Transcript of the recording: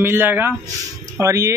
मिल जाएगा। और ये।